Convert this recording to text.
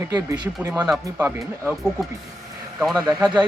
থেকে বেশি পরিমাণ আপনি পাবেন কোকোপিটে। কেননা দেখা যায়।